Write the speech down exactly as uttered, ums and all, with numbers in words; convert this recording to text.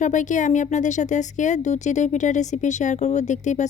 সবাইকে আমি আপনাদের সাথে আজকে দুধ চিতই পিঠার রেসিপি শেয়ার করব। দেখতেই পাচ্ছেন।